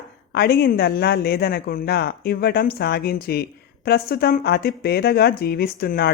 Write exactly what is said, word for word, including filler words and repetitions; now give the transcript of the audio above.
అడిగిందల్లా లేదనకుండా ఇవ్వటం సాగించి ప్రస్తుతం అతి పేదగా జీవిస్తున్నాడు.